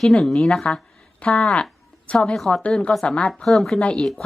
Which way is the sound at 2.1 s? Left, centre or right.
Left.